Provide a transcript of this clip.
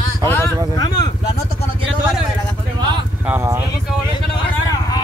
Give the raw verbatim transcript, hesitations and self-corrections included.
Pase, pase, pase. Lo anoto con los diez dólares para la gasolina. Ajá. Sí, que lo agarrara.